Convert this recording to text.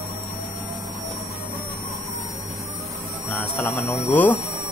Nah, setelah menunggu,